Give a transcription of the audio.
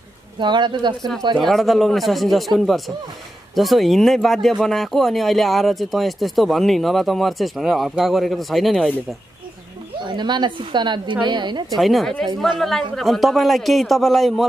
झगडा त जसको पनि पर्छ। झगडा त लोग्ने स्वास्नी जसको पनि पर्छ। जस्तो हिँड्नै बाध्य बनाएको अनि अहिले आएर चाहिँ तँ यस्तो यस्तो भन्ने नभए त मर्छेस् भनेर हप्का गरेको त छैन नि अहिले त। होइन, मानसिक तनाव दिने होइन। छैन। अनि तपाईँलाई केही, तपाईँलाई।